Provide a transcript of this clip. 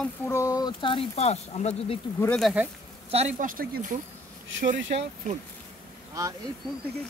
পুরো চারিপাশ আমরা যদি একটু ঘুরে দেখাই, চারিপাশটা কিন্তু সরিষা ফুল। আর এই ফুল থেকে।